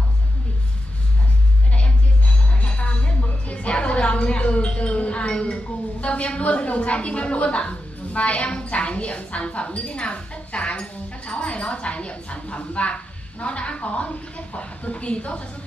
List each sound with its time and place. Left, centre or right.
2.5 s a woman's voice: left